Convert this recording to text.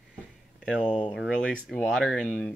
It'll release water and